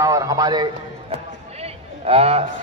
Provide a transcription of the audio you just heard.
और हमारे।